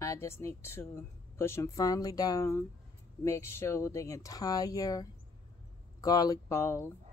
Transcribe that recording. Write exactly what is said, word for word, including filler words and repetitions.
I just need to push them firmly down. Make sure the entire garlic ball.